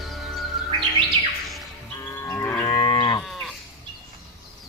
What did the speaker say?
(no speech)